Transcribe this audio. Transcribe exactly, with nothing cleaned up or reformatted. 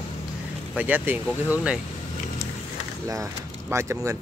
Và giá tiền của cái hướng này là ba trăm nghìn.